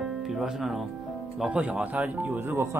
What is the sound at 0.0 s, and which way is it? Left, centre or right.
Music, centre.